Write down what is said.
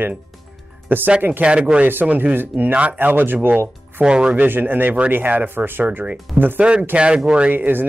The second category is someone who's not eligible for a revision and they've already had a first surgery. The third category is an